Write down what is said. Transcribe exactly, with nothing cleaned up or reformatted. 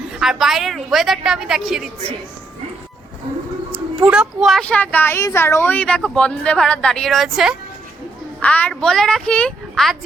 আর বাইরের ওয়েদারটা আমি দেখিয়ে দিচ্ছি, পুরো কুয়াশা গাইজ। আর ওই দেখো বন্দে ভারত দাঁড়িয়ে রয়েছে। আর বলে রাখি, আজ।